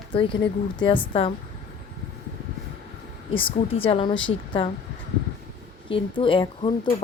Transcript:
তো এখানে ঘুরতে আসতাম, স্কুটি চালানো শিখতাম। কিন্তু এখন তো।